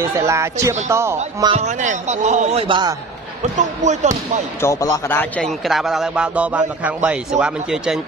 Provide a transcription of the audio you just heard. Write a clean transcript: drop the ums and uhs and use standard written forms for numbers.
សិលាជាបន្តមកហើយនេះអូយបាទ បន្ទុក1-3 ចូលប្រឡោះកដាចេញក្រៅបាត់ហើយបាល់ដបានមកខាង3សេវាបញ្ជាចេញ។